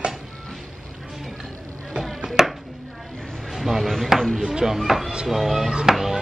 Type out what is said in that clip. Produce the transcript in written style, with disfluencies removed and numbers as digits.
បាទឥឡូវនេះខ្ញុំរៀបចំដាក់ស្លស្ម។